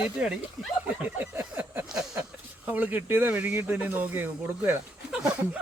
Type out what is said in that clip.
തീറ്റയടി. അവള് കിട്ടിയതേ വിഴുങ്ങിയിട്ട് ഇനി നോക്കി കൊടുക്കുകയാ.